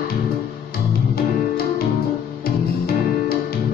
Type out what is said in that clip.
(no speech)